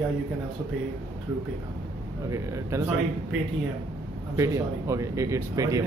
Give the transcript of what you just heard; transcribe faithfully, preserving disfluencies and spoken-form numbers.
You can also pay through PayPal. Okay, uh, tell us. Sorry, Paytm. I'm Paytm. So sorry. Okay, it's Paytm.